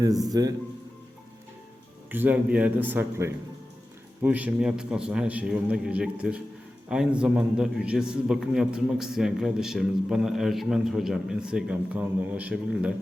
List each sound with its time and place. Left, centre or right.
0.3 s a man's voice: centre
2.0 s a man's voice: centre